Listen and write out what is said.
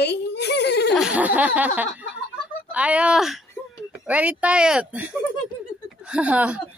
Ayo, very tired.